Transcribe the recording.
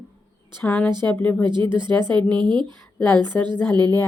छान असे आपले भजी दुसऱ्या साईडनेही लालसर झालेले.